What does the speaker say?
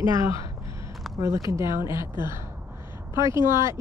Now we're looking down at the parking lot.